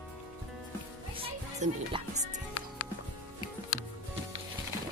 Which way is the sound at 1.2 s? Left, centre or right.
Centre.